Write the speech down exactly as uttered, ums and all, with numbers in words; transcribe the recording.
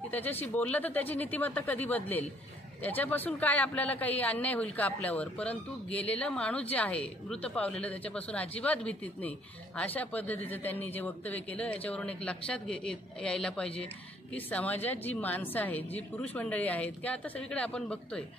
की त्याच्याशी बोललं तर त्याची नीतिमत्ता कधी बदलेल, त्याच्यापासून काय आपल्याला काही अन्याय होईल का आपल्यावर, परंतु गेलेला माणूस जे आहे मृत पावलेलं त्याच्यापासून अजिबात भीतीत नाही. अशा पद्धतीचं त्यांनी जे वक्तव्य केलं याच्यावरून एक लक्षात घे यायला पाहिजे की समाजात जी माणसं आहेत, जी पुरुष मंडळी आहेत, की आता सगळीकडे आपण बघतोय.